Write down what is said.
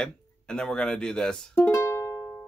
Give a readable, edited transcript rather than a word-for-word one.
And then we're going to do this.